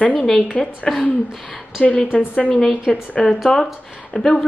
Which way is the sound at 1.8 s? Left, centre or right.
Left.